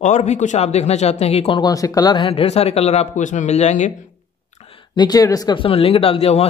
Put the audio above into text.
और भी कुछ आप देखना चाहते हैं कि कौन कौन से कलर हैं, ढेर सारे कलर आपको इसमें मिल जाएंगे। नीचे डिस्क्रिप्शन में लिंक डाल दिया, वहाँ।